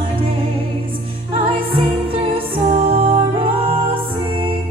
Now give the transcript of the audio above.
Days. I sing through sorrow, sing.